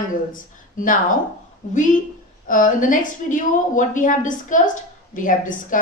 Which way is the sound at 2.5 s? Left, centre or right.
Left.